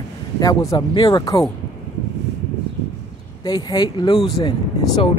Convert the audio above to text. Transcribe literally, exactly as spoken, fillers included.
That was a miracle. They hate losing, and so